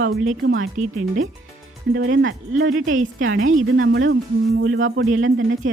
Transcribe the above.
ബൗളിലേക്ക് മാറ്റിയിട്ടുണ്ട്. എന്താ പറയുക, നല്ലൊരു ടേസ്റ്റാണ് ഇത്. നമ്മൾ ഉലുവാപ്പൊടിയെല്ലാം തന്നെ.